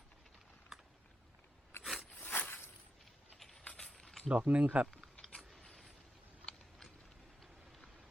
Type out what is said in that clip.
ดอกหนึ่งครับ